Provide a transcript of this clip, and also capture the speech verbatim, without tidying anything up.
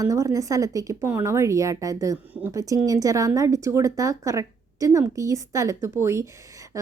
എന്ന് പറഞ്ഞ സ്ഥലത്തേക്ക് പോണ വഴിയാട്ടോ ഇത്. അപ്പോൾ ചിങ്ങഞ്ചിറ എന്ന് അടിച്ചു കൊടുത്താൽ കറക്റ്റ് നമുക്ക് ഈ സ്ഥലത്ത് പോയി.